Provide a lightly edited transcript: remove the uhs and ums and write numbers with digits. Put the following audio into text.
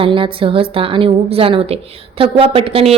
चालण्यात सहजता आणि ऊब जाणवते. थकवा पटकन.